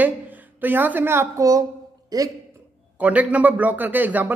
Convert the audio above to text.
तो यहाँ से मैं आपको एक contact number block करके एग्जांपल।